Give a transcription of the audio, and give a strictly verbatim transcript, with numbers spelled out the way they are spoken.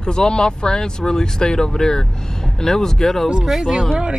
Cause all my friends really stayed over there, and it was ghetto. It was What's crazy is fun. where all the